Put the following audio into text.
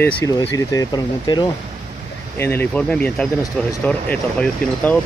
Si lo es TV para el mundo entero, en el informe ambiental de nuestro gestor Héctor Fabio Espino Hurtado.